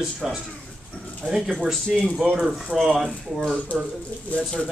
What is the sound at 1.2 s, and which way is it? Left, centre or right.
Speech, right.